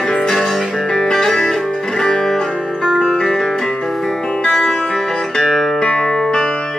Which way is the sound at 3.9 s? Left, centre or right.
Centre.